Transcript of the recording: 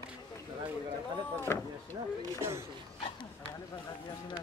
আমি 100% নিয়ে আসি না।